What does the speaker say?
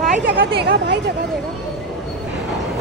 भाई जगह देगा, भाई जगह देगा।